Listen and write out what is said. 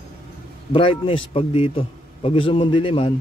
Brightness pag dito. Pag gusto mong diliman,